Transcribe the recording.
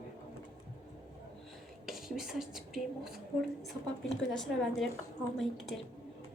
Keşke bir saç spreyim olsa. Bu arada sabah beni göndersene, ben direkt almaya giderim.